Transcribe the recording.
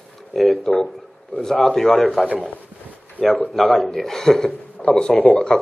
ざーっと URL 書いてもややこ長いんで、多分その方が。